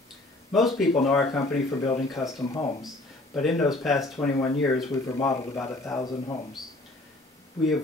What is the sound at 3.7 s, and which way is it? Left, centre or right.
Speech, centre.